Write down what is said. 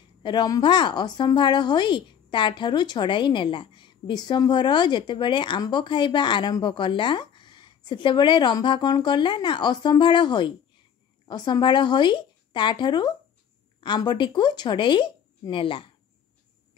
ରମ୍ଭା ଅସମ୍ଭାଳ ହୋଇ ତା'ଠାରୁ ଛଡ଼ାଇ ନେଲା। ବିଶ୍ୱମ୍ଭର ଯେତେବେଳେ ଆମ୍ବ ଖାଇବା ଆରମ୍ଭ କଲା, ସେତେବେଳେ ରମ୍ଭା କ'ଣ କଲା ନା ଅସମ୍ଭାଳ ହୋଇ ତା'ଠାରୁ ଆମ୍ବଟିକୁ ଛଡ଼େଇ ନେଲା।